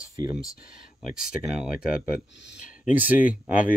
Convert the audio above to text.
Feethams like sticking out like that. But you can see, obviously,